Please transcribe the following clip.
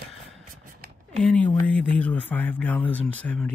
Anyway, these were $5.70.